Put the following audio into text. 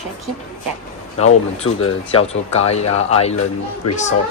然后我们住的叫做 Gaya Island Resort。